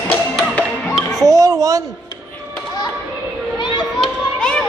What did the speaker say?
4-1.